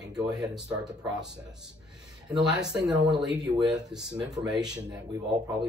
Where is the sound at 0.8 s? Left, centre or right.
Centre.